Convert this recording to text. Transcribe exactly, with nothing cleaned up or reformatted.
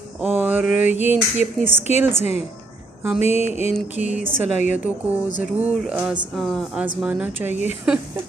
और ये इनकी अपनी स्किल्स हैं, हमें इनकी सलाहियतों को ज़रूर आज़, आज़माना चाहिए।